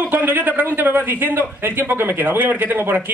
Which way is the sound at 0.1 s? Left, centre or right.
Right.